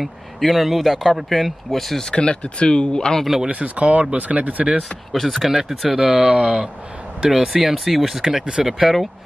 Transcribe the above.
You're gonna remove that carpet pin, which is connected to, I don't even know what this is called, but it's connected to this, which is connected to the CMC, which is connected to the pedal.